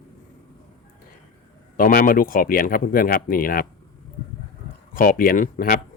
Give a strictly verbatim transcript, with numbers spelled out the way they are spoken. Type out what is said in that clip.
ต่อมามาดูขอบเหรียญครับเพื่อนๆครับนี่นะครับ ขอบเหรียญนะครับ